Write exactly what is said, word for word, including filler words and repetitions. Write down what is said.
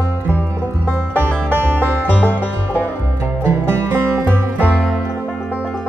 (no speech)